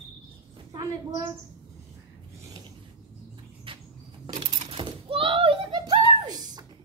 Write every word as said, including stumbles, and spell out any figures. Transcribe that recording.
Damn it, work. Whoa, he's at the post!